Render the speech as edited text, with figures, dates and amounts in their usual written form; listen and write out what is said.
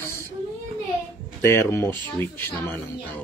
Thermo switch naman ang tawag.